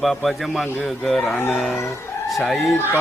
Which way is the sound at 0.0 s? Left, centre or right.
Centre.